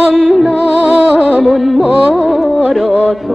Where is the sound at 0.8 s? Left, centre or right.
Right.